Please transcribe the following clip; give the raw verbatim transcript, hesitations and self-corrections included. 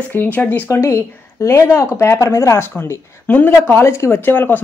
Screen shot తీసుకోండి లేదా ఒక పేపర్ మీద రాసుకోండి. ముందుగా కాలేజ్కి వచ్చే వాళ్ళ కోసం.